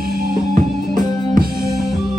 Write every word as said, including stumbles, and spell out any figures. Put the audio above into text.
(no speech)